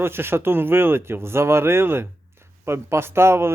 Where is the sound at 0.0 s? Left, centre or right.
Right.